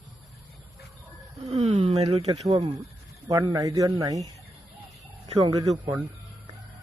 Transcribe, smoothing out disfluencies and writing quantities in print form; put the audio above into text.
ไม่รู้จะท่วมวันไหนเดือนไหน ช่วงฤดูฝน